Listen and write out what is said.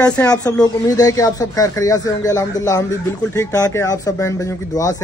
कैसे हैं आप सब लोग? उम्मीद है कि आप सब खैर खैरियत से होंगे। अल्हम्दुलिल्लाह हम भी बिल्कुल ठीक ठाक हैं आप सब बहन भाइयों की दुआ से।